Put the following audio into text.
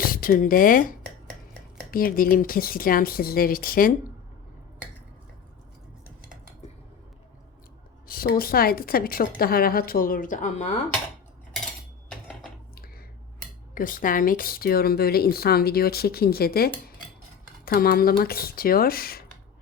Üstünde bir dilim keseceğim sizler için. Soğusaydı tabii çok daha rahat olurdu ama göstermek istiyorum. Böyle insan video çekince de tamamlamak istiyor.